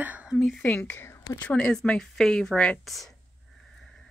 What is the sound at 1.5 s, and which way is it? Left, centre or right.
Speech, centre.